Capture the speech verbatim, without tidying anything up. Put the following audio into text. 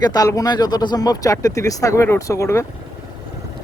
তালবোনায় যতটা সম্ভব চারটে তিরিশ থাকবে, রোড শো করবে।